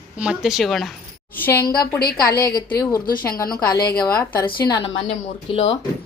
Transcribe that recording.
ಮತ್ತೆ ಸಿಗೋಣ. ಶೇಂಗಾ ಪುಡಿ ಖಾಲಿ ಆಗೈತ್ರಿ, ಹುರಿದು ಶೇಂಗಾನು ಖಾಲಿ ಆಗ್ಯಾವ. ತರಿಸಿ ನಾನು ಮೊನ್ನೆ 3 ಕಿಲೋ.